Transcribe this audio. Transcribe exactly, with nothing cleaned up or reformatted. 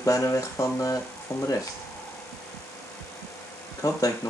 Bijna weg van, uh, van de rest. Ik hoop dat ik nog.